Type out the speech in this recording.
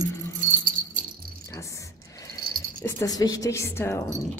Das ist das Wichtigste und